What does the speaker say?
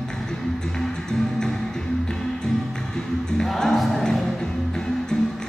Daar is hy.